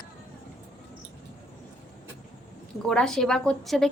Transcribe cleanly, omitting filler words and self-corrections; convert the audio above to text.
গোড়া সেবা করছে।